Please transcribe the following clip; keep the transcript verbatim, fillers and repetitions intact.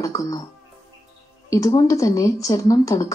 കടക്കുന്നു. ഇതുകൊണ്ട് തന്നെ ചർമ്മം തണുക്ക.